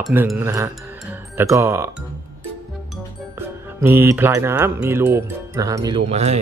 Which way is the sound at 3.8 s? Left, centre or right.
Centre.